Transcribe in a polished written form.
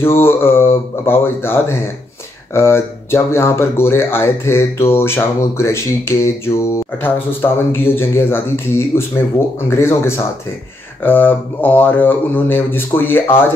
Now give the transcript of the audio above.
जो आबाओ अजदाद हैं, जब यहाँ पर गोरे आए थे तो शाह महमूद कुरैशी के जो 1857 की जो जंग आज़ादी थी उसमें वो अंग्रेज़ों के साथ थे और उन्होंने जिसको ये आज।